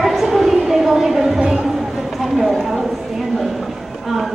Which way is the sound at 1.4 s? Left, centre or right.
Right.